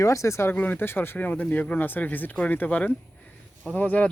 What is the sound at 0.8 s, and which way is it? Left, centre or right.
Speech, left.